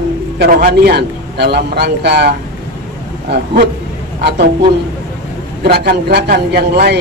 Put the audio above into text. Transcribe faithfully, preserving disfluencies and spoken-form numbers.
Kerohanian dalam rangka uh, H U T ataupun gerakan-gerakan yang lain.